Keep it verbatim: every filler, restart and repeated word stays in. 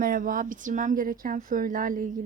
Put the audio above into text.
Merhaba, bitirmem gereken föylerle ilgili.